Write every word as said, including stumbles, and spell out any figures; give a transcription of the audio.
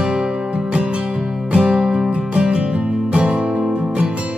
(no speech)